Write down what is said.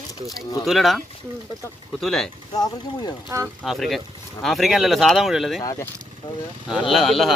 കുത്തൂലടാ, കുത്തൂലേ? African അല്ലല്ലോ, സാധാ മുഴല്ലേ? നല്ല നല്ല.